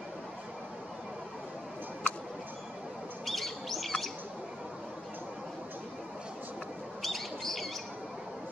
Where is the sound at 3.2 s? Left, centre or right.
Centre.